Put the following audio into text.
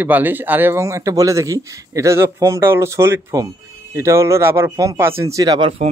বালিশ। আর এবং একটা বলে দেখি, এটা যে ফোমটা হলো সলিড ফোম, এটা হলো রাবার ফোম, 5 ইঞ্চি রাবার ফোম।